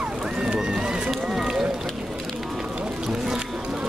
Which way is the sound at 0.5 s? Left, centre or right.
Centre.